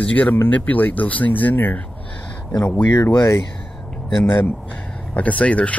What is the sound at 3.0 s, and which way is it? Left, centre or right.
Speech, left.